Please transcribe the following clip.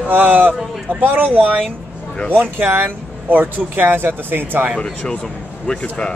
A bottle of wine, one can or two cans at the same time. But it chills them wicked fast.